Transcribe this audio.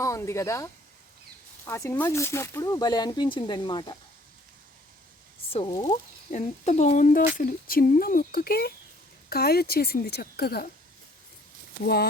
ఉంది కదా, ఆ సినిమా చూసినప్పుడు భలే అనిపించింది అనమాట. సో ఎంత బాగుందో అసలు, చిన్న మొక్కకే కాయ వచ్చేసింది చక్కగా. వా.